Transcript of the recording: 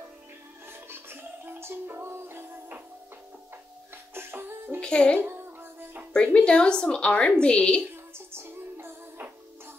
Okay. Bring me down with some R&B.